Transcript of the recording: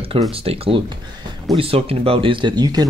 Kurtz, take a look. What he's talking about is that you can